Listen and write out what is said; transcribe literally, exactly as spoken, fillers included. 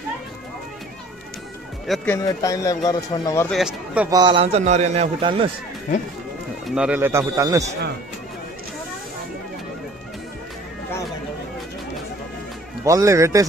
यत्कै time lab गरेर छोड्नु पर्छ। यस्तो बवाल आउँछ। नरिवल यहाँ फुटाल्नुहोस्, नरिवल यता फुटाल्नुहोस्। बलले भेटे।